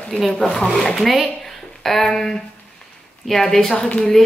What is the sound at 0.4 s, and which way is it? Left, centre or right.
Speech, centre.